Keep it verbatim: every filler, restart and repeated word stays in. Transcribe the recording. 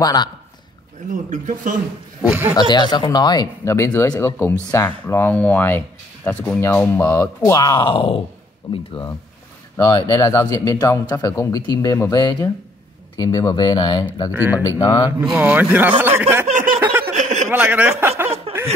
Bạn ạ. Luôn, đừng cấp sơn. Ủa, à, thế à, sao không nói? Ở bên dưới sẽ có cổng sạc, loa ngoài. Ta sẽ cùng nhau mở. Wow, có bình thường. Rồi, đây là giao diện bên trong, chắc phải có một cái theme bê em vê chứ. Theme bê em vê này là cái theme mặc định đó. Đúng rồi, thì là bắt lại cái đấy. Bắt lại cái đấy.